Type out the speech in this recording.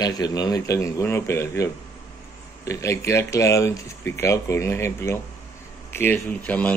Cáncer no necesita ninguna operación. Entonces, ahí queda claramente explicado con un ejemplo qué es un chamán.